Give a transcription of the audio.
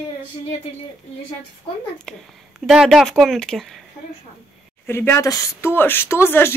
Жилеты лежат в комнатке? Да, в комнатке. Хорошо. Ребята, что за